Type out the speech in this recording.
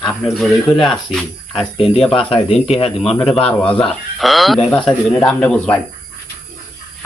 আপনার ঘরে কইলে আসি আজকে দিয়ে বাসায় দিন, টেহা দিব আপনার 12,000। কি ভাই বাসায় দিবেন এটা আপনি বুঝবেন।